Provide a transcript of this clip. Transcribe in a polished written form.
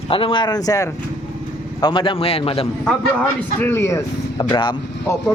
Anong ngaran, sir? Oh, madam, ngayon, madam. Abraham Estrellas. Abraham? Oh,